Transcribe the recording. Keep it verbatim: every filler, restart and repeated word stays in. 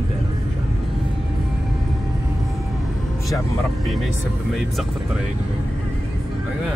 شعب مربي، ما يسب ما يبزق في الطريق.